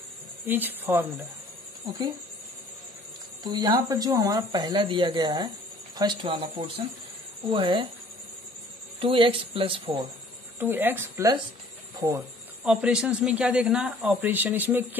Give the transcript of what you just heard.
is formed. Okay, तो यहाँ पर जो हमारा पहला दिया गया है, फर्स्ट वाला पोर्शन, वो है 2x plus 4, 2x plus 4। Operations में क्या देखना है, ऑपरेशन इसमें।